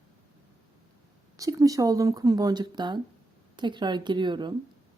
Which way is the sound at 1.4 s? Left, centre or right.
Centre.